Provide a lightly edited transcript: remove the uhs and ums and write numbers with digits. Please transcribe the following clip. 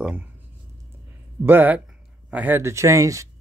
But I had to change.